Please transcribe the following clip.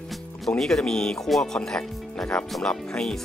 ตรงนี้ก็จะมีขั้ว contact นะครับสำหรับให้